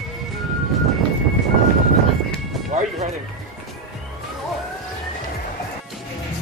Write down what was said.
Why are you running?